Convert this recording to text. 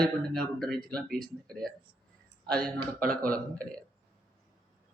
பண்ணுங்க அப்படின்ற ரேஞ்சுக்கெல்லாம் பேசினது கிடையாது. அது என்னோடய பழக்க வழக்கம் கிடையாது.